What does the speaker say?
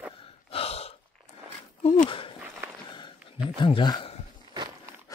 Naik tangga.